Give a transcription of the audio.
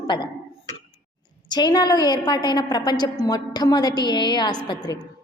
పద. చైనాలో ఏర్పాటైన ప్రపంచ మొట్టమొదటి ఏఐ ఆసుపత్రి.